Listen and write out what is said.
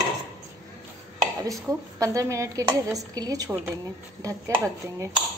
अब इसको 15 मिनट के लिए रेस्ट के लिए छोड़ देंगे, ढक कर रख देंगे।